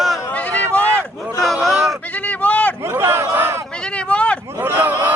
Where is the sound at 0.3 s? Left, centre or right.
Centre.